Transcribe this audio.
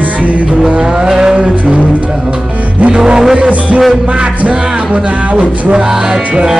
See the lights of town. You know I wasted my time when I would try.